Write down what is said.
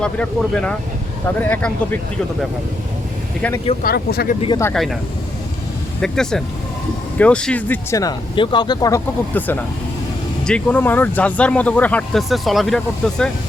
চলাফেরা করবে না, তাদের একান্ত ব্যক্তিগত ব্যাপার। এখানে কেউ কারো পোশাকের দিকে তাকায় না, দেখতেছেন? কেউ শীষ দিচ্ছে না, কেউ কাউকে কটাক্ষ করতেছে না। যে কোনো মানুষ যার যার মতো করে হাঁটতেছে, চলাফেরা করতেছে।